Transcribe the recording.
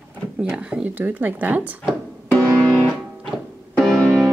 Yeah, you do it like that.